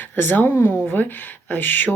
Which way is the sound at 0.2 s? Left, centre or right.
Left.